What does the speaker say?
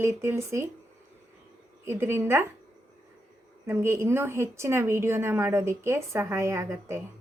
ತಿಳಿಸಿ. ಇದರಿಂದ ನಮಗೆ ಇನ್ನೂ ಹೆಚ್ಚಿನ ವಿಡಿಯೋನ ಮಾಡೋದಕ್ಕೆ ಸಹಾಯ ಆಗತ್ತೆ.